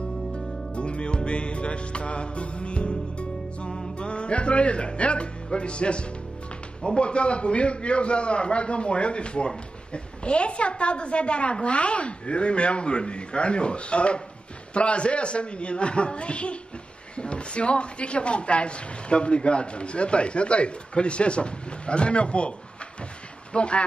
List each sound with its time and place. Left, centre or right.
0.7 s music: left
3.7 s music: centre
4.1 s speech: left
23.5 s speech: left